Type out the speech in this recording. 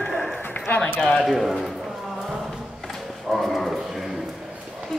Oh my God. Oh no, it's.